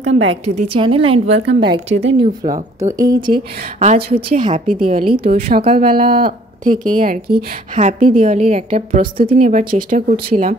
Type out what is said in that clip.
Welcome back to the channel and welcome back to the new vlog. তো এই যে আজ হচ্ছে হ্যাপি দিওয়ালি। তো সকালবেলা থেকেই আর কি হ্যাপি দিওয়ালির একটা প্রস্তুতি নেবার চেষ্টা করছিলাম।